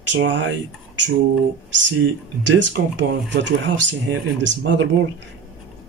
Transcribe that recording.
Try to see this component that we have seen here in this motherboard.